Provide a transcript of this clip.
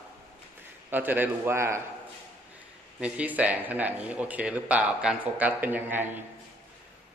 เราจะได้รู้ว่า ในที่แสงขนาดนี้โอเคหรือเปล่า การโฟกัสเป็นยังไง